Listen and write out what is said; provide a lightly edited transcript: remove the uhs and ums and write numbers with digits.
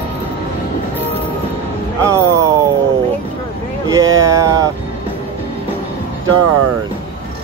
Oh, yeah. Darn.